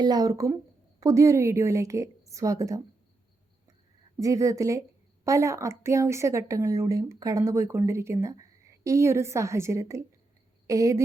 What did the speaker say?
എല്ലാവർക്കും പുതിയൊരു വീഡിയോയിലേക്ക് സ്വാഗതം. ജീവിതത്തിലെ പല അത്യാവശ്യ ഘട്ടങ്ങളിലൂടെയും കടന്നുപോയിക്കൊണ്ടിരിക്കുന്ന ഈ ഒരു സാഹചര്യത്തിൽ ഏത്